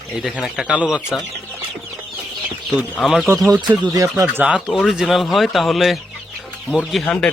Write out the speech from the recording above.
এই দেখেন একটা কালো বাচ্চা। তো আমার কথা হচ্ছে, যদি আপনার জাত অরিজিনাল হয় তাহলে মুরগি 100।